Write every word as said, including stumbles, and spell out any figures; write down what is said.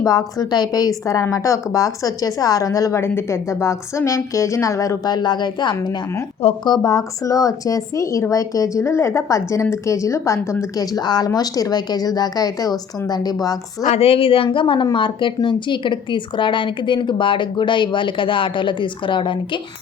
బాక్సులు టైపే ఇస్తారనమాట. ఒక బాక్స్ వచ్చేసి ఆరు వందలు పడింది పెద్ద బాక్స్. మేము కేజీ నలభై రూపాయల లాగా అయితే అమ్మినాము. ఒక్కో బాక్స్ లో వచ్చేసి ఇరవై కేజీలు లేదా పద్దెనిమిది కేజీలు, పంతొమ్మిది కేజీలు, ఆల్మోస్ట్ ఇరవై కేజీల దాకా అయితే వస్తుందండి బాక్స్. అదే విధంగా మనం మార్కెట్ నుంచి ఇక్కడికి తీసుకురావడానికి దీనికి బాడిగ కూడా ఇవ్వాలి కదా ఆటోలో తీసుకురావడానికి.